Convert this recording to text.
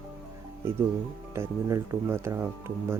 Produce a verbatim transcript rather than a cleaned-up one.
ಇದು terminal two ಮಾತ್ರ ತುಂಬಾ.